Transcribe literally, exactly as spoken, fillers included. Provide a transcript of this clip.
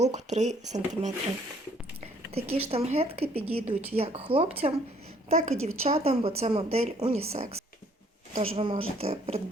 три сантиметри. Такі штангетки підійдуть як хлопцям, так і дівчатам, бо це модель унісекс. Тож ви можете придбати.